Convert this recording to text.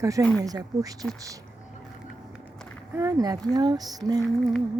Korzenie zapuścić, a na wiosnę.